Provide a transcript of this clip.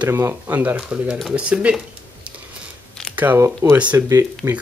Potremo andare a collegare l'USB, cavo USB.